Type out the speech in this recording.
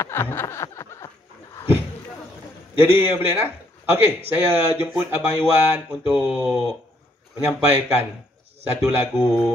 Jadi boleh nah? Okey, saya jemput Abang Iwan untuk menyampaikan satu lagu.